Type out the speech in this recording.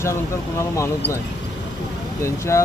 त्यानंतर कुणाला मानत नाही. त्यांच्या.